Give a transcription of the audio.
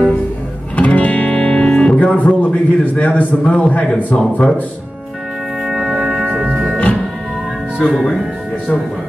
We're going for all the big hitters now. This is the Merle Haggard song, folks. Silver Wings? Yeah, Silver Wings.